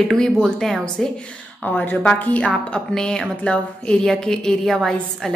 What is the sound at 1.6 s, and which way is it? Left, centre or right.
A woman's voice, left.